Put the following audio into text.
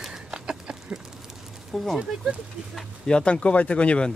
W porządku. Ja tankować tego nie będę.